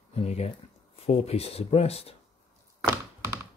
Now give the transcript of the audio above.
And you get 4 pieces of breast.